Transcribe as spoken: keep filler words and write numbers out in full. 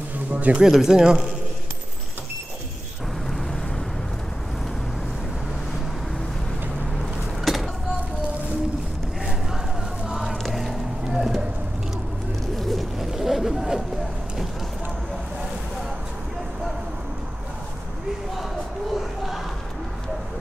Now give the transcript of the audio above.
Dziękuję, do widzenia.